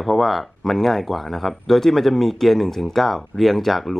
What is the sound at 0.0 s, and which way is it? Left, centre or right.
Speech, centre.